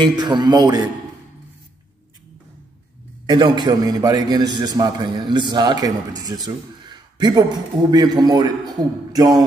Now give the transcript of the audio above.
Promoted, and don't kill me anybody, again, this is just my opinion, and this is how I came up in jiu-jitsu. People who are being promoted who don't.